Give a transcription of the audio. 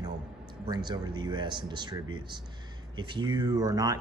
Brings over to the US and distributes. If you are not